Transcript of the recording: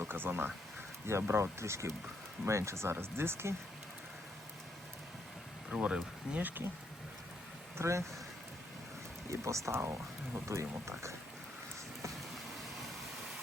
Казана. Я брав трішки менше зараз диски, приварив ніжки три і поставив. Готуємо так.